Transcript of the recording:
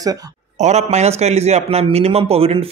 और आप माइनस कर लीजिए अपना मिनिमम प्रोविडेंट।